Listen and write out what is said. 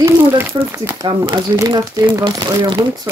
750 Gramm, also je nachdem, was euer Hund zu